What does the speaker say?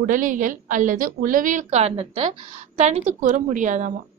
உடலியல் அல்லது உளவியல் காரணத்தை தனித்து கூற முடியாதாமா.